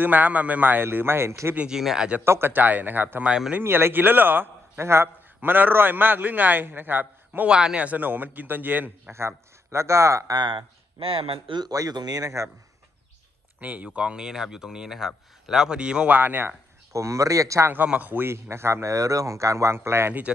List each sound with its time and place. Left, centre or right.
0.0 s a man's voice: right
1.7 s a man's voice: centre
2.2 s a man's voice: right
3.3 s a man's voice: centre
3.6 s a man's voice: right
4.7 s a man's voice: right
7.4 s a man's voice: centre
9.1 s speech: right
11.7 s speech: right
13.6 s a man's voice: right
16.2 s a man's voice: right
16.9 s speech: right
17.8 s a man's voice: right
18.2 s speech: right